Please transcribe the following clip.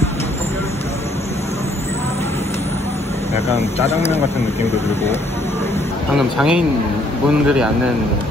약간 짜장면 같은 느낌도 들고. 방금 장애인 분들이 앉는